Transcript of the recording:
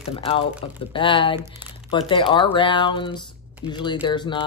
Them out of the bag, but they are rounds. Usually there's not.